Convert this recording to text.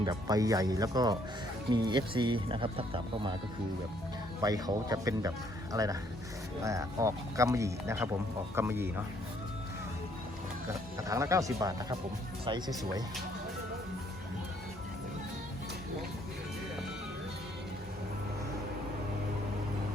แบบใบใหญ่แล้วก็มี FC นะครับทักถามเข้ามาก็คือแบบใบเขาจะเป็นแบบอะไรนะ ออกกำมะหยี่นะครับผมออกกำมะหยี่เนาะ กระถางละ 90 บาทนะครับผมไซส์สวยๆ